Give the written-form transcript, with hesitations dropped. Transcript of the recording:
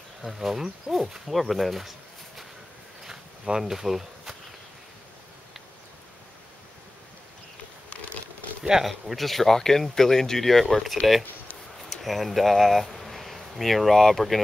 Oh, more bananas. Wonderful. Yeah, we're just rocking. Billy and Judy are at work today. And me and Rob are gonna